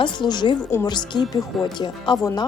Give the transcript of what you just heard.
Служив у морській піхоті, а вона.